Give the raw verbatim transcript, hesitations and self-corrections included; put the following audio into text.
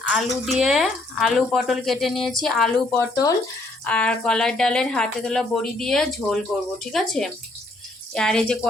আলু দিয়ে আলু পটল কেটে নিয়েছি, আলু পটল আর কলার ডালের হাতে তোলা বড়ি দিয়ে ঝোল করব, ঠিক আছে? আর এই যে।